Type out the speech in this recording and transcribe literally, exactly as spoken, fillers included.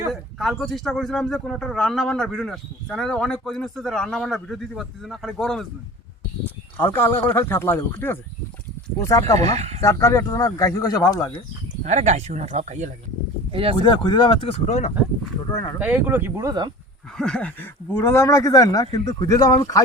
কালকেও চেষ্টা করেছিলাম যে কোনো একটা রান্না বান্নার ভিডিও নিয়ে আসবো। চ্যানেলে অনেক কদিন হচ্ছে যে রান্না বান্নার ভিডিও দিতে পারতেছি না, খালি গরমের জন্য। হালকা হালকা করে খালি থেতলা দেবো, ঠিক আছে? পুরো স্যাট খাবো না, স্যাট খালি একটু না গাইছে গাইছে ভাব লাগে। আরে গাইছো না, সব খাইয়ে লাগে। এই যে খুদে খুদে দাম থেকে ছোটো হয় না, ছোটো হয় না আরো। তাই এইগুলো কি বুড়ো দাম? বুড়ো দাম কি জানি না, কিন্তু খুদে দাম আমি খাই।